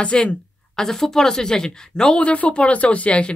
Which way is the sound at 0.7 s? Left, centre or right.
Centre.